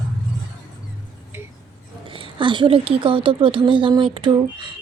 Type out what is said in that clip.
আসলে কী কও তো, প্রথমে আমি একটু।